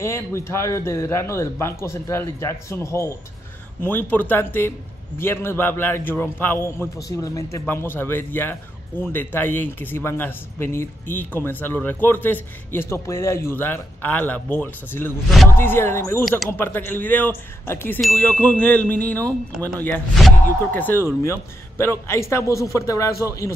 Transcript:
And Retire de verano del Banco Central de Jackson Hole. Muy importante, viernes va a hablar Jerome Powell, muy posiblemente vamos a ver ya un detalle en que sí van a venir y comenzar los recortes, y esto puede ayudar a la bolsa. Si les gustó la noticia, denle me gusta, compartan el video. Aquí sigo yo con el menino. Bueno, ya, yo creo que se durmió, pero ahí estamos. Un fuerte abrazo y nos